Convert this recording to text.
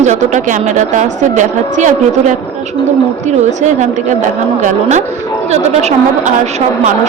যতটা ক্যামেরাতে আসছে দেখাচ্ছি। আর ভেতরে একটা সুন্দর মূর্তি রয়েছে, এখান থেকে আর দেখানো গেল না, যতটা সম্ভব। আর সব মানুষ।